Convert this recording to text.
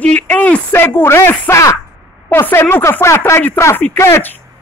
De insegurança! Você nunca foi atrás de traficante!